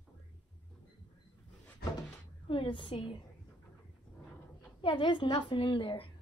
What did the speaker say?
Let me just see. Yeah, there's nothing in there.